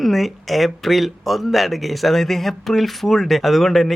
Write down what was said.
ഇന്ന് ഏപ്രിൽ 1 ആണ് ഗൈസ്, അതായത് April fool day. അതുകൊണ്ട് തന്നെ.